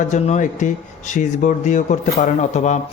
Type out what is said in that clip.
জন্য একটি switch board দিয়েও করতে পারেন, অথবা